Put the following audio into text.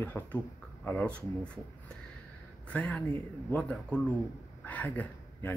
يحطوك على راسهم من فوق. فيعني الوضع كله حاجة يعني.